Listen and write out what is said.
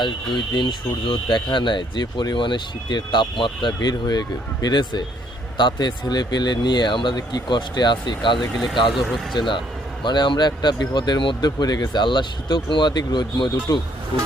আজ 2 দিন সূর্য দেখা নেয়, যে পরিমাণে শীতের তাপমাত্রা বেড়েছে, তাতে ছেলে পেলে নিয়ে আমরা যে কি কষ্টে আছি, কাজে গেলে কাজও হচ্ছে না, মানে আমরা একটা বিপদের মধ্যে পড়ে গেছি। আল্লাহ শীতও কমাদিক, রোদ মদ উঠুক।